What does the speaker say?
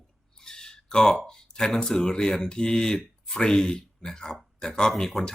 ก็ใช้หนังสือเรียนที่ฟรีนะครับ แต่ก็มีคน